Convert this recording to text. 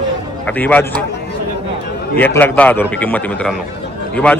आता ही बाजूची 1,10,000 रुपये किंमत आहे मित्रांनो. ही बाजू.